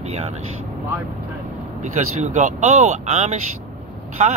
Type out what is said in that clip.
Be Amish. Why pretend? Because people go, oh, Amish pie.